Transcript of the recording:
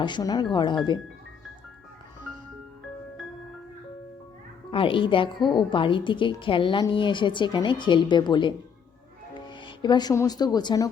পড়াশোনার ঘর হবে। আর এই দেখো, ও বাড়ি থেকে খেলনা নিয়ে এসেছে এখানে খেলবে বলে। এবার সমস্ত গোছানো।